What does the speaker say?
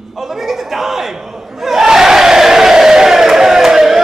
Oh, let me get the dime!